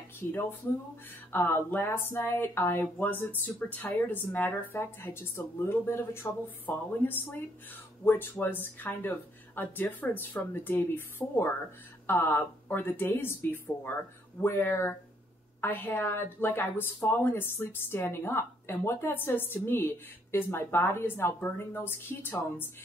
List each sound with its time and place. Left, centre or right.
0.2 s a woman's voice: left